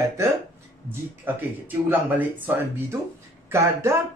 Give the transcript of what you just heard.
Kata, okey, cikgu ulang balik soalan B tu. Kadar